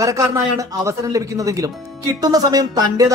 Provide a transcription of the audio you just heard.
പകരക്കാരനായാണ് അവസരം ലഭിക്കുന്നതെങ്കിലും കിട്ടുന്ന സമയം തന്റേതായ.